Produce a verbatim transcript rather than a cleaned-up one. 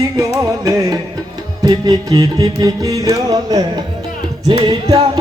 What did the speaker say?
গলে টিপিকি টিপিকি জলে যেটা।